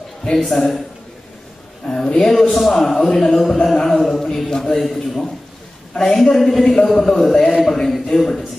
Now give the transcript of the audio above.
Frame sir ஒரு 7 வருஷமா அவர் என்ன லவ் பண்றாரு, நானும் அவர் லவ் பண்ணிட்டு இருக்கோம், அப்படிதான் இருந்துட்டு இருக்கோம். ஆனால் எங்க ரெண்டு பேரையும் லவ் பண்ற ஒரு தயாரிப்பாளர் எனக்கு தேவைப்பட்டுச்சு.